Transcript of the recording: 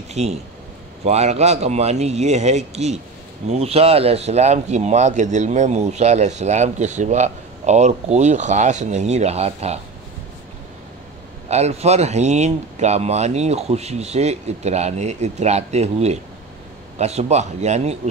थीं। फ़ारगा का मानी ये है कि मूसा अलैहिस्सलाम की माँ के दिल में मूसा अलैहिस्सलाम के सिवा और कोई ख़ास नहीं रहा था। अल्फरहीन का मानी खुशी से इतराते हुए। कस्बा यानी।